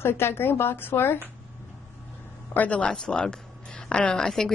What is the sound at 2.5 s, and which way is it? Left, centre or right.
A woman's voice, left.